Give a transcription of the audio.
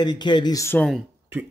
Dedicate this song to